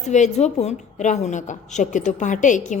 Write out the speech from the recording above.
वेळ झोपून राहू नका. शक्यतो पहाटे किंवा.